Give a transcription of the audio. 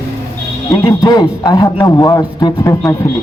In these days, I have no words to express my feelings.